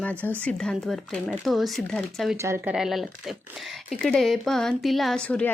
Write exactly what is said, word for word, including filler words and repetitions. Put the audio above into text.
माझं सिद्धांतवर प्रेम आहे. तो सिद्धार्थचा विचार करायला लागते. इकडे पण तिला सूर्या.